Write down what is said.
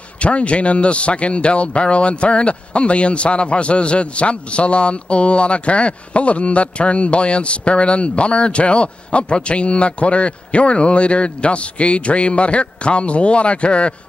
Charging into second, Del Barrow in third. On the inside of horses, it's Absalon Loneker. Followed in the turn, Buoyant Spirit and Bummer 2. Approaching the quarter, your leader, Dusky Dream. But here comes Loneker.